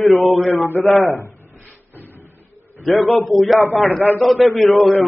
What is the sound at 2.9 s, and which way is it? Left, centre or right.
A man's voice, centre.